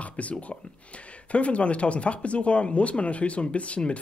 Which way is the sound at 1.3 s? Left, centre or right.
Left.